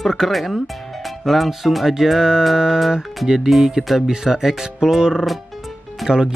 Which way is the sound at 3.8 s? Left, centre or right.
Centre.